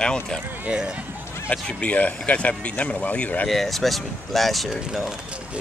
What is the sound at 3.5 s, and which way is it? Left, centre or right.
Speech, centre.